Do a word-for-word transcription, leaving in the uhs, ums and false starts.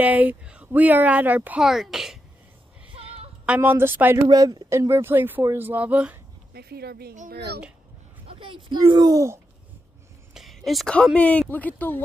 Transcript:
Today we are at our park. I'm on the spider web and we're playing Four is Lava. My feet are being burned. Oh, no. Okay, it's No! It's coming! Look at the